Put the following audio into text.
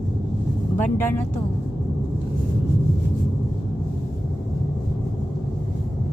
Banda na to.